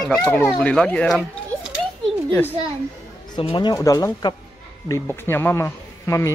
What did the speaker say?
Nggak perlu beli lagi, Aaron. Yes. Semuanya udah lengkap di boxnya Mama, Mami.